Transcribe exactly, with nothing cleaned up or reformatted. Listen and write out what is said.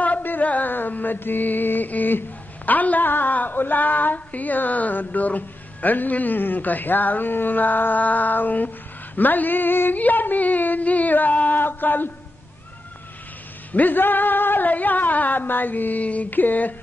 برحمتي ألا ألاقي در أن منك يا الله مليك يميني وقل مثال يا مليك.